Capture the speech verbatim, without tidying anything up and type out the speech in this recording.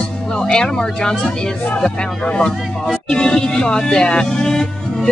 Well, Adam R. Johnson is the founder of Marble Falls. Maybe he thought that.